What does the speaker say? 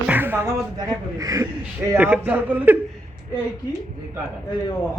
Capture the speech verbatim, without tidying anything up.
মাঝে মাঝে দেখা করি। এই আবজাল করলে এই কি এই।